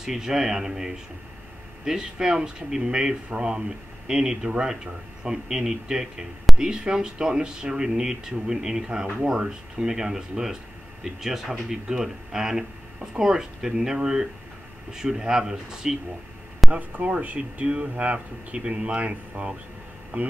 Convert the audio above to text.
CGI animation. These films can be made from any director, from any decade. These films don't necessarily need to win any kind of awards to make it on this list. They just have to be good, and of course, they never should have a sequel. Of course, you do have to keep in mind, folks, I'm